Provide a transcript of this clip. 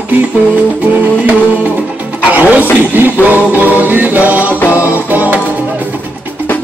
Kí gbogbo yóò. Àwọn sì kí gbogbo yín lọ́kọ̀ọ̀kan.